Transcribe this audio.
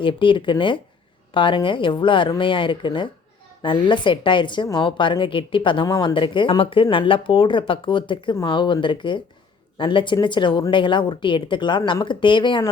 எப்படி இருக்குன்னு பாருங்கள், எவ்வளோ அருமையாக இருக்குன்னு. நல்லா செட் ஆயிடுச்சு மாவு பாருங்கள், கெட்டி பதமாக வந்திருக்கு. நமக்கு நல்லா போடுற பக்குவத்துக்கு மாவு வந்திருக்கு. நல்லா சின்ன சின்ன உருண்டைகளாக உருட்டி எடுத்துக்கலாம். நமக்கு தேவையான.